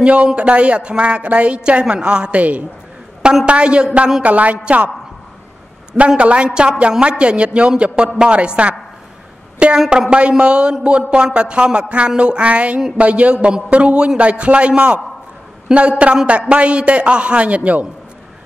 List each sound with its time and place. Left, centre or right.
0.0 s a woman's voice: right
3.4 s a woman's voice: right
5.9 s a woman's voice: right
9.8 s a woman's voice: centre